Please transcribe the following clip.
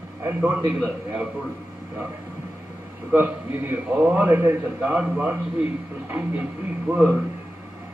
And don't ignore, I have told you. Because we need all attention. God wants me to speak every word.